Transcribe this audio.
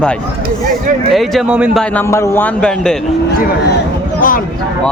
ভাই, এই যে মমিন ভাই নাম্বার 1 ব্র্যান্ডের।